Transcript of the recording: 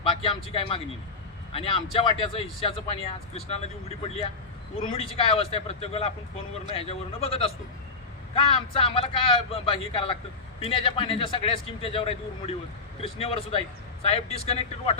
बाकी आमची काय मागणी नाही. आणि आमच्या वाट्याचं हिश्श्याचं पाणी आज कृष्णा नदी उघडी पडली आहे. उरमुडीची काय अवस्था आहे प्रत्येक वेळेला आपण फोनवरनं ह्याच्यावरनं बघत असतो. का आमचं आम्हाला काय हे करावं लागतं? पिण्याच्या पाण्याच्या सगळ्या स्कीम त्याच्यावर आहेत, उरमुडीवर, कृष्णेवर सुद्धा आहेत. साहेब, डिस्कनेक्टेड वॉटर.